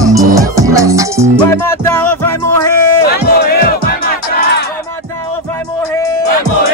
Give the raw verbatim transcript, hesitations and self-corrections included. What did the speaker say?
Vai matar ou vai morrer? Vai morrer ou vai matar? Vai matar ou vai morrer? Vai morrer.